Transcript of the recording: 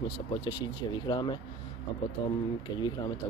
Sa potešiť, že vyhráme a potom, keď vyhráme, tak